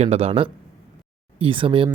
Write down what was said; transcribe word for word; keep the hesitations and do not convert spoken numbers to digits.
േണ്ടതാണ്. ഈ സമയം.